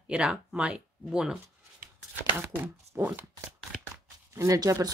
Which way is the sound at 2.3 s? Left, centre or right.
Right.